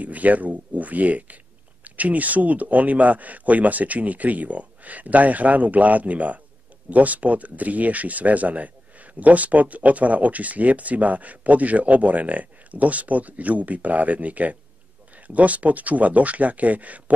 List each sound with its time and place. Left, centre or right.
0.0 s speech: right